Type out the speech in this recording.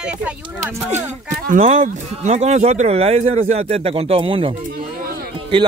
No, no con nosotros, la siempre ha sido atenta con todo el mundo. Y la